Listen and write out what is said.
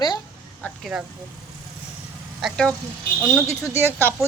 আটকে রাখবো। একটা অন্য কিছু দিয়ে কাপড়।